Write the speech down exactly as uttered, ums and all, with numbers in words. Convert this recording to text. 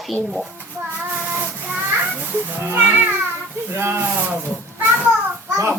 Filmu. Brawo. Brawo.